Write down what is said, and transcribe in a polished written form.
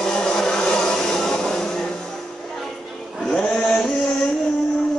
Let it.